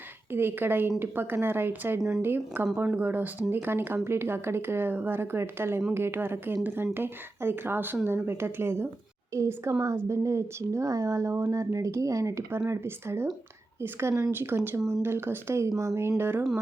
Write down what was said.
ఇది ఇక్కడ ఇంటి పక్కన రైట్ సైడ్ నుండి కాంపౌండ్ గోడ వస్తుంది. కానీ కంప్లీట్గా అక్కడికి వరకు పెడతలేము, గేట్ వరకు, ఎందుకంటే అది క్రాస్ ఉందని పెట్టట్లేదు. ఈ ఇసుక మా హస్బెండే తెచ్చిండు. వాళ్ళ ఓనర్ని అడిగి, ఆయన టిప్పర్ నడిపిస్తాడు. ఇసుక నుంచి కొంచెం ముందరికి వస్తే ఇది మా మెయిన్ డోరు.